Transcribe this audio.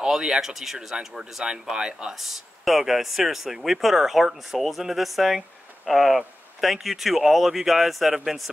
All the actual t-shirt designs were designed by us. So guys, seriously, we put our heart and souls into this thing. Thank you to all of you guys that have been